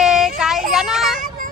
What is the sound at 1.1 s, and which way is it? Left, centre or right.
Child singing, right.